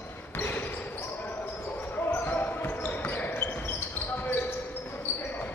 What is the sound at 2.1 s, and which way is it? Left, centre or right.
Basketball bounce, left.